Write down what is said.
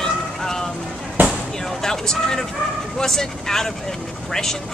And, you know, that was kind of, it wasn't out of an aggression.